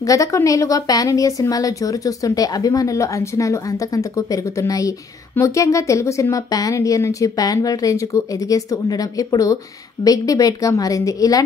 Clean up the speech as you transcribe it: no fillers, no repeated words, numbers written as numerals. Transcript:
గత కొన్నేళ్లుగా pan India సినిమాలో జోరు చూస్తుంటే అభిమానుల్లో అంచనాలు అంతకంతకు పెరుగుతున్నాయి. ముఖ్యంగా తెలుగు సినిమా పాన్ ఇండియా నుంచి పాన్ వరల్డ్ రేంజ్కు ఎదిగేస్తూ ఉండడం ఇప్పుడు బిగ్ డిబేట్గా మారింది. ఇలాంటి